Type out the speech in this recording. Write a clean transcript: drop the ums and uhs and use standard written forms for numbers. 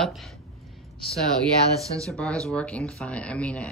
So yeah, the sensor bar is working fine. I mean,